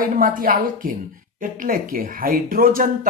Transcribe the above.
માંથી આલ્કેન એટલે કે હાઇડ્રોજન.